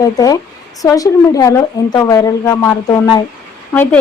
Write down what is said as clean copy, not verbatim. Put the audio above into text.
అయితే సోషల్ మీడియాలో ఎంతో వైరల్గా మారుతూ ఉన్నాయి. అయితే.